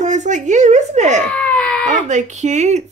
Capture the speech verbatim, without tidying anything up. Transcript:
It's like you, isn't it? Aren't they cute?